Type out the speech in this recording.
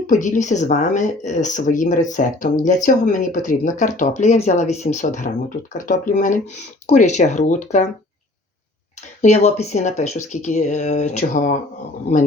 Поділюся з вами своїм рецептом. Для цього мені потрібна картопля. Я взяла 800 грамів тут картоплі в мене, куряча грудка. Ну, я в описі напишу, скільки чого в мене.